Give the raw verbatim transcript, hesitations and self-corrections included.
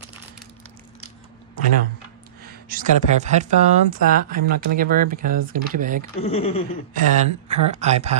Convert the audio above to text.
I know. She's got a pair of headphones that I'm not gonna give her because it's gonna be too big. And her iPad.